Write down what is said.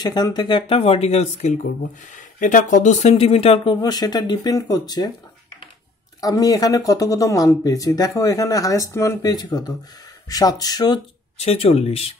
সেখান থেকে একটা ভার্টিক্যাল স্কেল করব। এটা কত সেন্টিমিটার করব সেটা ডিপেন্ড করছে আমি এখানে কত কত মান পেয়েছি। দেখো এখানে হাইয়েস্ট মান পেয়েছি কত, 746।